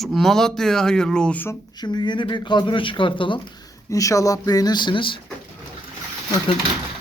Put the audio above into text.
Malatya'ya hayırlı olsun. Şimdi yeni bir kadro çıkartalım. İnşallah beğenirsiniz. Bakın.